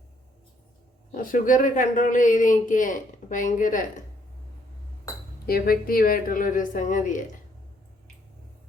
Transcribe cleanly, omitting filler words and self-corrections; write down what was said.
Sugar control ചെയ്ത് എനിക്ക് ഭയങ്കര എഫക്റ്റീവായിട്ടുള്ളൊരു സംഗതിയാണ്.